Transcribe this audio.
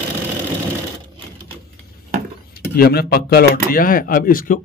ये हमने पक्का लौट दिया है। अब इसके